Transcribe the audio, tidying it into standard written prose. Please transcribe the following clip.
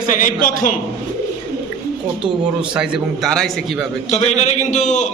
এই প্রথম। কত বড় সাইজ এবং দাঁড়াইছে কিভাবে! তবে এটারে কিন্তু।